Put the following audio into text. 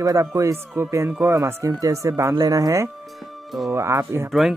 बाद आपको इसको पेन को मास्किंग टेप से बांध लेना है। तो आप ड्राइंग।